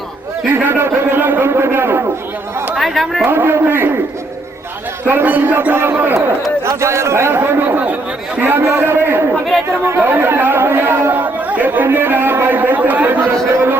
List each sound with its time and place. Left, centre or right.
0.5 s a man's voice: right
2.7 s speech: centre
3.2 s a man's voice: right
5.0 s a man's voice: right
6.7 s a man's voice: right